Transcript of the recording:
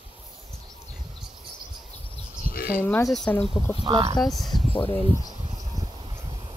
Además están un poco flacas por el